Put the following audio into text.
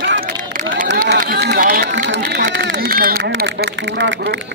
अभी तक किसी धावक की कोई स्पष्ट लीड नहीं है, लगभग पूरा ग्रुप।